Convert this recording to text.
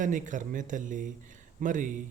నీ కర్మే తల్లి. మరి.